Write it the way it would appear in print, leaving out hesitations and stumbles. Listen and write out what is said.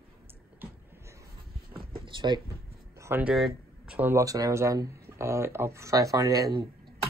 It's like 100 bucks on Amazon. I'll try to find it and